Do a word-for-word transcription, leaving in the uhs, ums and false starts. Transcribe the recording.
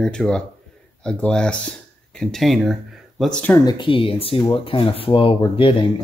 To a, a glass container. Let's turn the key and see what kind of flow we're getting.